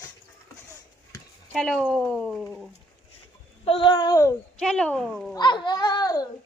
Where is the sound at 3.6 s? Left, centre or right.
Left; by 5.3 s centre.